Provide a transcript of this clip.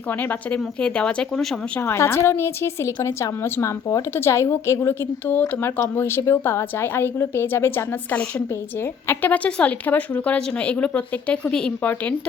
সিলিকনের, বাচ্চাদের মুখে দেওয়া যায়, কোনো সমস্যা হয় না। তাছাড়াও নিয়েছি সিলিকনের চামচ, মামপট। তো যাই হোক, এগুলো কিন্তু তোমার কম্বো হিসেবেও পাওয়া যায়, আর এগুলো পেয়ে যাবে জান্নাতস কালেকশন পেজে। একটা বাচ্চার সলিড খাবার শুরু করার জন্য এগুলো প্রত্যেকটাই খুবই ইম্পর্টেন্ট। তো।